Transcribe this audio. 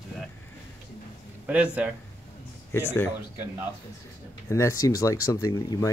But it's there. It's there. Color's good enough. And that seems like something that you might.